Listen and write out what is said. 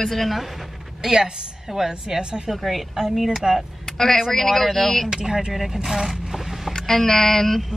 Was it enough? Yes, it was. Yes, I feel great. I needed that. Okay, we're going to go eat. Water, though. I'm dehydrated, I can tell. And then